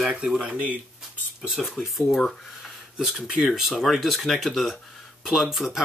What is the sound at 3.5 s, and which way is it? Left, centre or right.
Speech, centre.